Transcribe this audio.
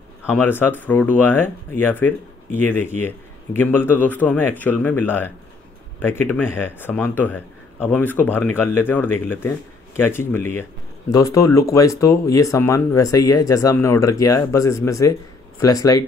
हमारे साथ फ्रॉड हुआ है या फिर ये देखिए गिम्बल तो दोस्तों हमें एक्चुअल में मिला है, पैकेट में है, सामान तो है। अब हम इसको बाहर निकाल लेते हैं और देख लेते हैं क्या चीज़ मिली है। दोस्तों लुक वाइज तो ये सामान वैसा ही है जैसा हमने ऑर्डर किया है, बस इसमें से फ्लैश लाइट।